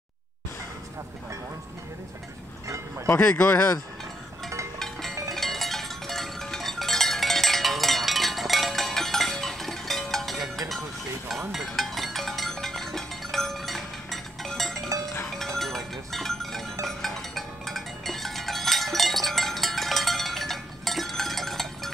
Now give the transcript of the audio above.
It's tough because my horns keep hitting, so I keep jerking my. Okay, go ahead. That other mask is tough to keep on. Like I can get it so it stays on, but you can't see shit. You just do like this and foam on the inside.